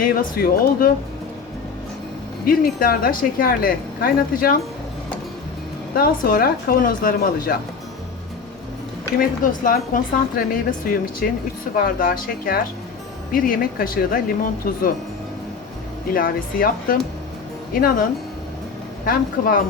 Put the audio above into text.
Meyve suyu oldu. Bir miktar da şekerle kaynatacağım. Daha sonra kavanozlarımı alacağım. Kıymetli dostlar, konsantre meyve suyum için 3 su bardağı şeker, 1 yemek kaşığı da limon tuzu ilavesi yaptım. İnanın hem kıvamı